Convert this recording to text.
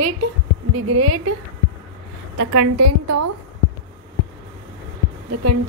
Degrade the content of.